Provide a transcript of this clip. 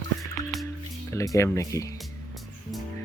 তাহলে কেমনে কি?